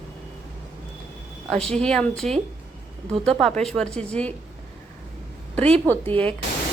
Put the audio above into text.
अशी ही आमची धूतपापेश्वरची जी ट्रीप होती एक.